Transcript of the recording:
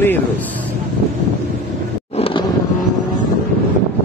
Cilindros.